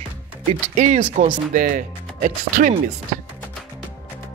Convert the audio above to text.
It is the extremist.